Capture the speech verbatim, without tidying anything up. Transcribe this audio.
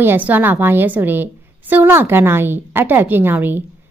ရဲ့စွမ်းလာပါရဲ့ဆိုတဲ့စူလကန္နာဤအတ္တပညာတွေ။